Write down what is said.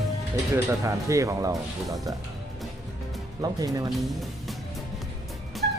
นี่คือสถานที่ของเราที่เราจะ ร้องเพลงในวันนี้